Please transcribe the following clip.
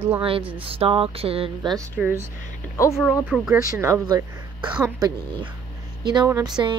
Lines and stocks and investors and overall progression of the company. You know what I'm saying?